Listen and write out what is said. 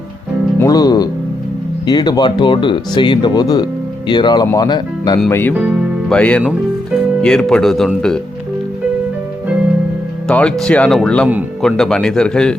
முழு ஈடுபாட்டோடு செய்கின்ற போது ஏராளமான நன்மையும் பயனும் ஏற்படுவதுண்டு. தாழ்ச்சியான உள்ளம் கொண்ட மனிதர்கள்.